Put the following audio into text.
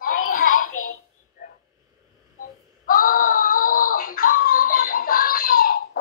Oh!